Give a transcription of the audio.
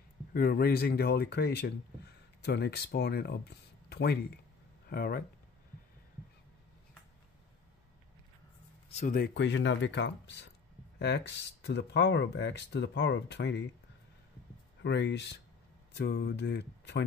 We're raising the whole equation to an exponent of 20. All right. So the equation now becomes x to the power of x to the power of 20 raised to the